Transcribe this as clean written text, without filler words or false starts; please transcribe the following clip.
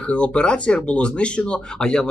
Операціях було знищено, а я